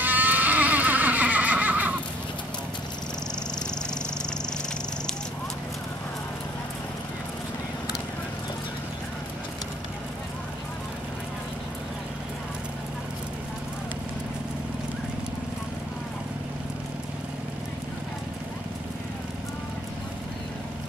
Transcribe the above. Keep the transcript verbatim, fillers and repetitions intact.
(no speech)